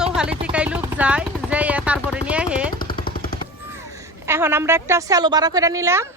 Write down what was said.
চৌহালি থেকে লোক যায়, যাইয়া তারপরে নিয়ে আহে। এখন আমরা একটা স্যালো ভাড়া করে নিলাম।